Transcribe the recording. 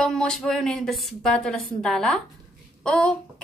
واش بغيوني نلبس صباط ولا صنداله.